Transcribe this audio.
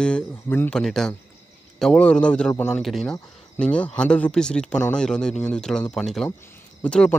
Win பண்ணிட்டேன், எவ்வளோ இருந்தால் வித்ட்ரால் பண்ணலான்னு கேட்டிங்கன்னா, நீங்கள் 100 ருபீஸ் ரீச் பண்ணோன்னா இதில் வந்து நீங்கள் வந்து வித்ட்ரால் வந்து பண்ணிக்கலாம். வித்ட்ரால்.